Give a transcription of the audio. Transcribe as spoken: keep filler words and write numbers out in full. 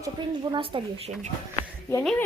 pięć, dwunasta dziesięć. Ja nie wiem.